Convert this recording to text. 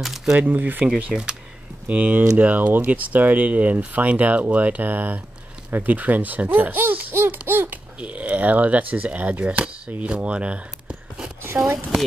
Go ahead and move your fingers here. And we'll get started and find out what our good friend sent us. Ink, ink, ink. Yeah, well, that's his address, so you don't want to show it.